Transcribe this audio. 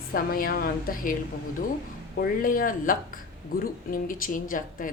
ಸಮಯ ಅಂತ ಹೇಳಬಹುದು. ಒಳ್ಳೆಯ ಲಕ್, ಗುರು ನಿಮಗೆ ಚೇಂಜ್ ಆಗ್ತಾ.